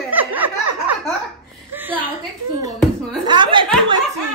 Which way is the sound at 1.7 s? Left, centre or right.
Centre.